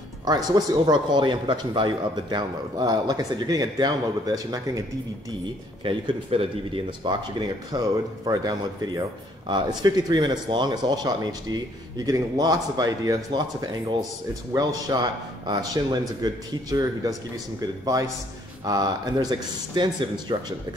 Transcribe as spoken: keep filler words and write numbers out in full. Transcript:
All right, so what's the overall quality and production value of the download? Uh, like I said, you're getting a download with this. You're not getting a D V D. Okay, you couldn't fit a D V D in this box. You're getting a code for a download video. Uh, it's fifty-three minutes long. It's all shot in H D. You're getting lots of ideas, lots of angles. It's well shot. Uh, Shin Lim's a good teacher. He does give you some good advice. Uh, and there's extensive instruction.